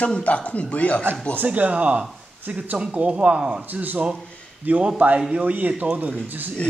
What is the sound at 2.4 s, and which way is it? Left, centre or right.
Speech, right.